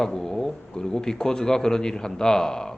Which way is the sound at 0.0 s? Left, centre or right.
Centre.